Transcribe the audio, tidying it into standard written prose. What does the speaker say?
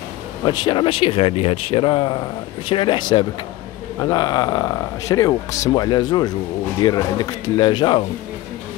هادشي راه ماشي غالي، هادشي راه شري على حسابك. أنا شري وقسمو على زوج ودير عندك في الثلاجة.